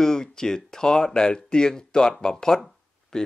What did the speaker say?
ជាធម៌ដែលទៀងទាត់បំផុត។